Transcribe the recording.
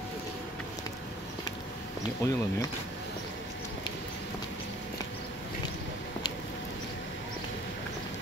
Ne oyalanıyor?